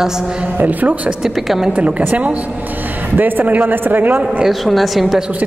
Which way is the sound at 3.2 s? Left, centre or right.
Right.